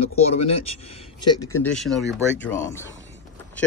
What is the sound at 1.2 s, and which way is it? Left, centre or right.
Speech, centre.